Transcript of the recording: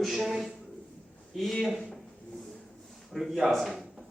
Опущений і прив'язаний.